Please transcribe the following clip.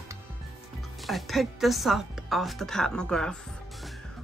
I picked this up off the Pat McGrath.